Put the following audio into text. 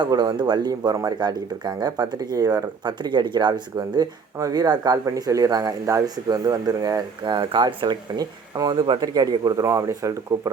கூட வந்து வள்ளியும் போகிற மாதிரி காட்டிக்கிட்டு இருக்காங்க. பத்திரிக்கை அடிக்கிற ஆஃபீஸுக்கு வந்து நம்ம வீரா கால் பண்ணி சொல்லிடுறாங்க, இந்த ஆஃபீஸுக்கு வந்து வந்துருங்க, கார்டு செலக்ட் பண்ணி நம்ம வந்து பத்திரிக்கை அடிக்க கொடுத்துருவோம் அப்படின்னு சொல்லிட்டு கூப்பிட்றாங்க.